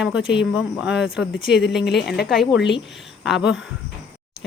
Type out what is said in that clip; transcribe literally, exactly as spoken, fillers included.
നമുക്ക് ചെയ്യുമ്പം ശ്രദ്ധിച്ച് ചെയ്തില്ലെങ്കിൽ എന്റെ കൈ പൊള്ളി. അപ്പോൾ.